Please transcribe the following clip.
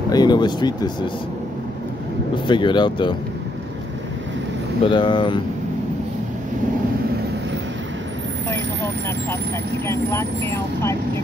I don't even know what street this is. We'll figure it out though. But Holding that suspect again, black male, 5'6".